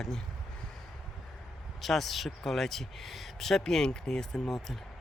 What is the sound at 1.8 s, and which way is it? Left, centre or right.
Speech, centre.